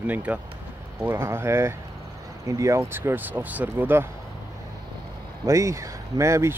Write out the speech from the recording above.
Evening का हो रहा है in the outskirts of Sargodha. भाई मैं अभी